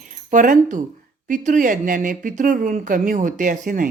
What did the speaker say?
परंतु पितृयज्ञाने पितृऋण कमी होते असे नाही.